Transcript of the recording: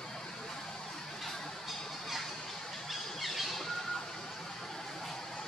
(no speech)